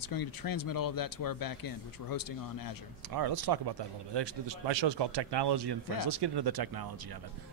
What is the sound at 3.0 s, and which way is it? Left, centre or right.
Speech, right.